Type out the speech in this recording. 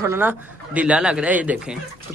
थोड़ा ना ढीला लग रहा है, ये देखें।